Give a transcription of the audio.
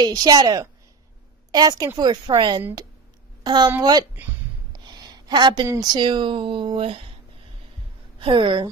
Hey, Shadow. Asking for a friend. What happened to her?